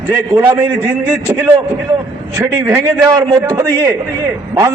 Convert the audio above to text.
যে গোলামীর জিঞ্জির ছিল সেটি ভেঙে দেওয়ার মধ্য দিয়ে।